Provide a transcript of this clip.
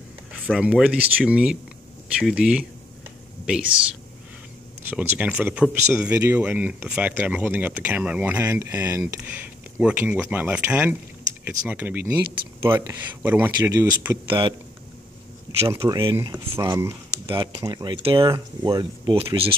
From where these two meet to the base. So once again, for the purpose of the video and the fact that I'm holding up the camera in one hand and working with my left hand, it's not going to be neat, but what I want you to do is put that jumper in from that point right there where both resistors.